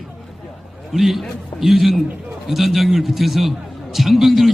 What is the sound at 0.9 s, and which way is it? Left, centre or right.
A man's voice, centre.